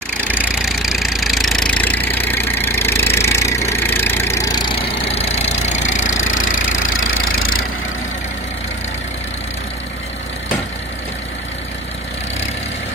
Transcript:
(no speech)